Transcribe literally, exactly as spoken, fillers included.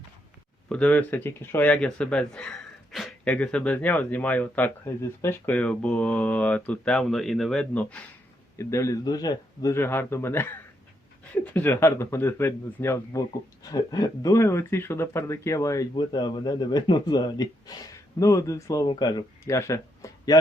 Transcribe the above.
Подивився тільки що, як я себе як я себе зняв, знімаю отак зі спишкою, бо тут темно і не видно. І дивлюсь, дуже, дуже гарно мене. Дуже гарно мене видно зняв з боку. Дуги оці, що на парники мають бути, а мене не видно взагалі. Ну, одним словом кажу, я ще, я.